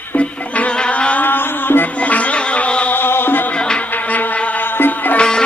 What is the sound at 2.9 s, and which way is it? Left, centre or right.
Music, left.